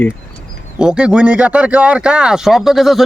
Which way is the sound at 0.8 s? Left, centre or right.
Centre.